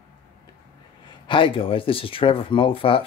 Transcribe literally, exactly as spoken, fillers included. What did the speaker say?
Hey guys, this is Trevor from Old Fart.